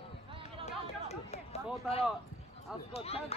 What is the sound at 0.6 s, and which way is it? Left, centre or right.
Chatter, left.